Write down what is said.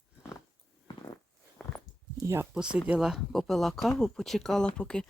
Я посиділа, попила каву, почекала, поки